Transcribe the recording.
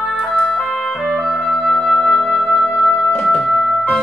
(no speech)